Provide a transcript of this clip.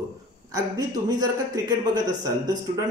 अगदी तुम्ही जर का क्रिकेट बघत असाल, the student.